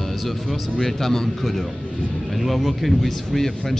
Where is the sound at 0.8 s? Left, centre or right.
Centre.